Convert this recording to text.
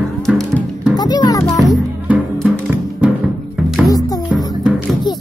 कतरी वाला बारी? 20 तो 21।